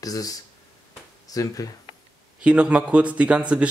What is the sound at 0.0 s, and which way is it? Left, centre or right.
Speech, left.